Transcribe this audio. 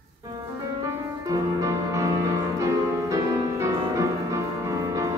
(no speech)